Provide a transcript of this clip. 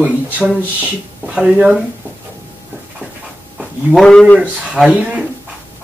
2018년 2월 4일.